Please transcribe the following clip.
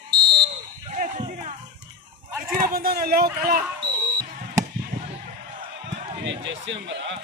ಸಚಿನ ಬಂದವನಲ್ಲೋ ಕಲ. ಇದು ಜೆರ್ಸಿ ನಂಬರಾ?